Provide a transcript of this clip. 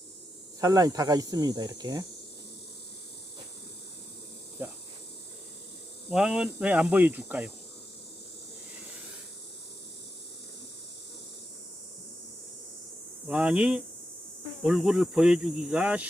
산란이 다가 있습니다. 이렇게. 자, 왕은 왜 안 보여줄까요? 왕이 얼굴을 보여주기가